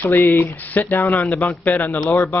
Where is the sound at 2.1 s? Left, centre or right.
Left.